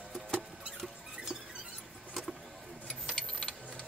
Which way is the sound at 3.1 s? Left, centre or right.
Centre.